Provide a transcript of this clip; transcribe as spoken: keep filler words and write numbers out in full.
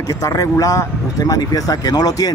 Que está regulada, usted manifiesta que no lo tiene.